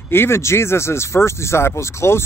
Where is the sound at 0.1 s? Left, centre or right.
Left.